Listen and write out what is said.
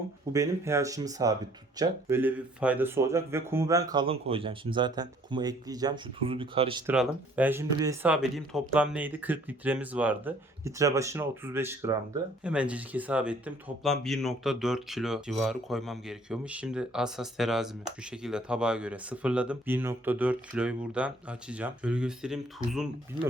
Bu benim pH'imi sabit tutacak. Böyle bir faydası olacak ve kumu ben kalın koyacağım. Şimdi zaten kumu ekleyeceğim. Şu tuzu bir karıştıralım. Ben şimdi bir hesap edeyim. Toplam neydi? 40 litremiz vardı. Litre başına 35 gramdı. Hemencecik hesap ettim. Toplam 1.4 kilo civarı koymam gerekiyormuş. Şimdi hassas terazimi şu şekilde tabağa göre sıfırladım. 1.4 kiloyu buradan açacağım. Şöyle göstereyim. Tuzun bilmiyorum.